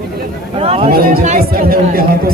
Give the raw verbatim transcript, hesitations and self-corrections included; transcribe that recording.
हमारे जितने सर हैं उनके हाथों।